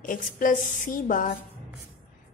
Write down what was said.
X plus C bar.